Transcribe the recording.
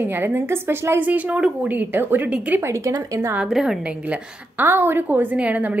കഴിഞ്ഞാൽ നിങ്ങൾക്ക് സ്പെഷ്യലൈസേഷനോട് കൂടിയിട്ട് ഒരു ഡിഗ്രി പഠിക്കണം എന്ന് ആഗ്രഹമുണ്ടെങ്കിൽ ആ ഒരു കോഴ്സിനെയാണ് നമ്മൾ.